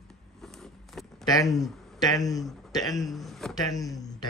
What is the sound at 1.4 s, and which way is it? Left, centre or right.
Speech, centre.